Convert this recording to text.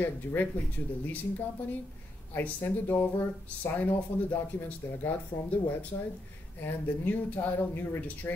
Directly to the leasing company. I send it over, sign off on the documents that I got from the website, and the new title, new registration.